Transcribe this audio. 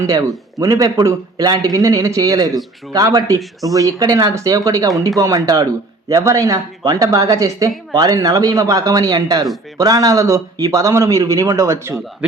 వండావు. మునుపెప్పుడు ఇలాంటి విందు నేను చేయలేదు. కాబట్టి నువ్వు ఇక్కడే నాకు సేవకుడిగా ఉండిపోమంటాడు. ఎవరైనా వంట బాగా చేస్తే వారిని నలభీమ పాకం అని అంటారు. పురాణాలలో ఈ పదమును మీరు విని ఉండవచ్చు.